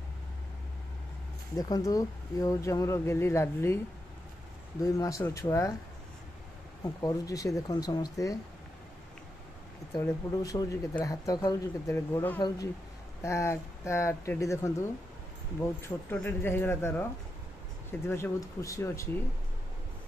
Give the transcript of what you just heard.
ଦେଖନ୍ତୁ, ଇଏ ହେଉଛି ଆମର ଗେଲି ଲାଡଲି, 2 ମାସର ଛୁଆ। କ'ଣ କରୁଛି ସେ ଦେଖନ୍ତୁ ସମସ୍ତେ। କେତେବେଳେ ଏପଟକୁ ଶୋଉଛି, କେତେବେଳେ ହାତ ଖାଉଛି, କେତେବେଳେ ଗୋଡ଼ ଖାଉଛି। ତା ଟେଡ଼ି ଦେଖନ୍ତୁ, ବହୁତ ଛୋଟ ଟେଡ଼ିଟା ହେଇଗଲା ତାର, ସେଥିପାଇଁ ସେ ବହୁତ ଖୁସି ଅଛି।